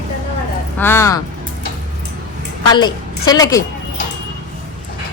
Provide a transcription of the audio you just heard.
పల్లి చెల్లెకి.